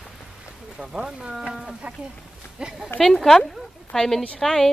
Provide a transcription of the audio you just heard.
Savannah. Finn, komm, fall mir nicht rein.